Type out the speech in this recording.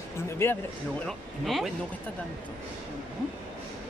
Y mira, mira, lo bueno, no cuesta tanto.